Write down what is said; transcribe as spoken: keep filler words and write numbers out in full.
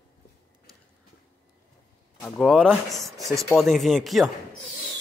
Agora, vocês podem vir aqui, ó.